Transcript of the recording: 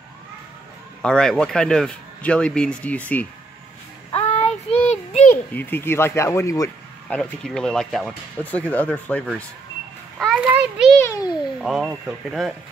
All right, what kind of jelly beans do you see? I see D. Do you think you'd like that one? You would. I don't think you'd really like that one. Let's look at the other flavors. I like B. Oh, coconut.